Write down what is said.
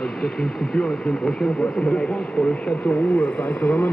Peut-être une coupure la semaine prochaine pour la Coupe de France, pour le Châteauroux Paris Saint-Germain.